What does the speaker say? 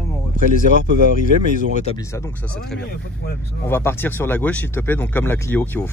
Après, les erreurs peuvent arriver, mais ils ont rétabli ça, donc ça c'est très bien. Y a pas de problème, ça. On va partir sur la gauche, s'il te plaît, donc comme la Clio qui est au